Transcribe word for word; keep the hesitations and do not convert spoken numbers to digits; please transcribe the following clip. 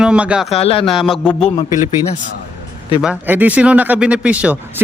Mag-aakala na magbo-boom ang Pilipinas? 'Di ba? Eh di sino nakabenepisyo?